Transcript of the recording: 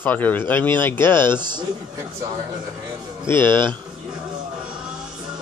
Fuck everything. I mean, I guess. Maybe Pixar had a hand in it. Yeah.